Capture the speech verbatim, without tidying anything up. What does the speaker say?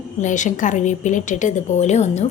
ലേശം കറിവേപ്പില ഇട്ടിട്ട് ഇതുപോലെ ഒന്ന്.